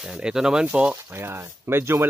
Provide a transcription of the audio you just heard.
Ayan, ito naman po, ayan, medyo